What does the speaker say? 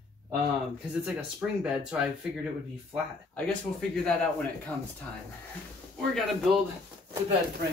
Because it's like a spring bed, so I figured it would be flat. I guess we'll figure that out when it comes time. We're gonna build the bed frame.